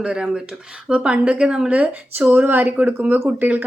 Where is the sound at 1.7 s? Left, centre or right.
Right.